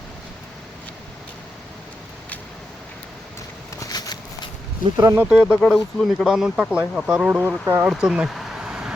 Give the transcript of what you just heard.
मित्रांनो, ते दगड उचलून इकडं आणून टाकलाय. आता रोडवर काय अडचण नाही.